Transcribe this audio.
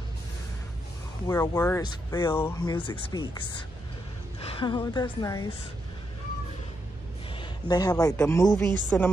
Where words fail, music speaks. Oh, that's nice. They have like the movie cinema.